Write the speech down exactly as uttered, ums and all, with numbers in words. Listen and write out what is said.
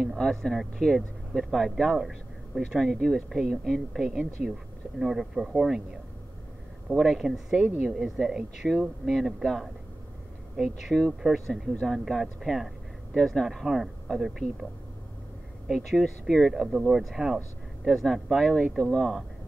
Us and our kids with five dollars. What he's trying to do is pay you in, pay into you in order for whoring you. But what I can say to you is that a true man of God, a true person who's on God's path, does not harm other people. A true spirit of the Lord's house does not violate the law.